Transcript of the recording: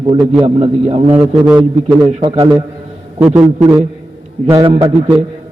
বলে দিই আপনাদেরকে, আপনারা তো রোজ বিকেলে সকালে কোতলপুরে জয়রামবাটিতে